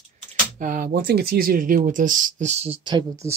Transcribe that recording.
One thing it's easy to do with this type of this